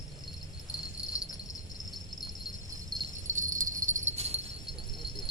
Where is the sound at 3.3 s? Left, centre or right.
Right.